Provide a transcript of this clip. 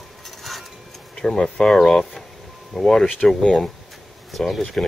Turn my fire off. The water's still warm, so I'm just going to